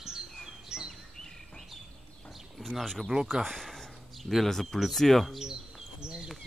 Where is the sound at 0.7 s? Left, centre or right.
Centre.